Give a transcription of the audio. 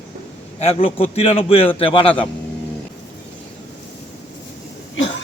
1,93,000 টাকা বাটা দাম।